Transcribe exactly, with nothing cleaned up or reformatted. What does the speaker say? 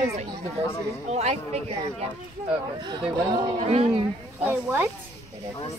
The varsity? Oh, I figured, yeah. Okay. Did they win? Mm. Wait, what?